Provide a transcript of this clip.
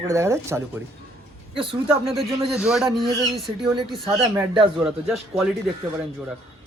করে দেখা যায়, চালু করি। শুরুতে আপনাদের জন্য যে জোড়াটা নিয়ে এসেছি সেটি হলো একটি সাদা ম্যাড্রাস জোড়া। তো জাস্ট কোয়ালিটি দেখতে পারেন জোড়া।